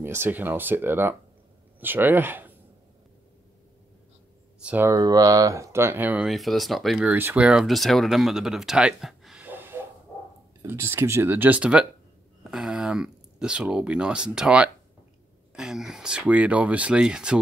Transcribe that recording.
Give me a second, I'll set that up, show you. So don't hammer me for this not being very square. I've just held it in with a bit of tape. It just gives you the gist of it. This will all be nice and tight and squared, obviously. It's all